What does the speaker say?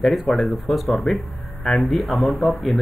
That is called as the first orbit, and the amount of energy.